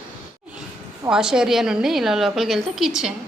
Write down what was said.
Wash area నుండి ఇలా లోపలికి వెళ్తే కిచెన్.